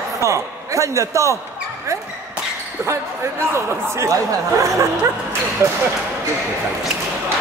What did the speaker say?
哦，看你的洞。哎，那是什么东西？我来看。